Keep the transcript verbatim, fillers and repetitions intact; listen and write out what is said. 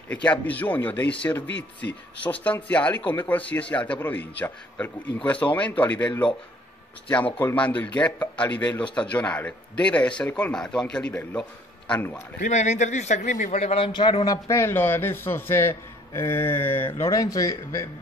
E che ha bisogno dei servizi sostanziali come qualsiasi altra provincia. Per cui in questo momento a livello stiamo colmando il gap a livello stagionale, deve essere colmato anche a livello annuale. Prima dell'intervista Crimi voleva lanciare un appello, adesso se eh, Lorenzo.